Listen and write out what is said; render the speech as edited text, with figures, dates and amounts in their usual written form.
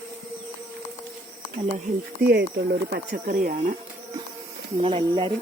നല്ല ഹെൽത്തി ആയിട്ടുള്ളൊരു പച്ചക്കറിയാണ്. നിങ്ങളെല്ലാവരും.